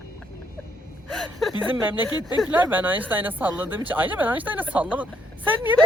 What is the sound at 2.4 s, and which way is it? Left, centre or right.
Speech, centre.